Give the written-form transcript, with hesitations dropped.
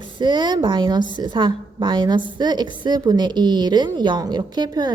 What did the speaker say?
X 마이너스 4 마이너스 x분의 1은 0 이렇게 표현할.